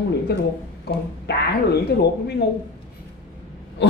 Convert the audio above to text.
Luyện cái ruột, còn tạ nó luyện cái ruột nó mới ngu.